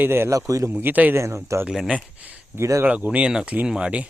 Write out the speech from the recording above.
ಇದೆ, ಎಲ್ಲ ಕುಯ್ಲು ಮುಗಿತಾ ಇದೆ ಅನ್ನೋಂತಾಗ್ಲೇ ಗಿಡಗಳ ಗುಣಿಯನ್ನು ಕ್ಲೀನ್ ಮಾಡಿ.